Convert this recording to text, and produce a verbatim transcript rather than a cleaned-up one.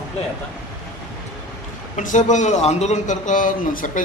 संपलंय आता. पण साहेब, आंदोलन करता सकाळी.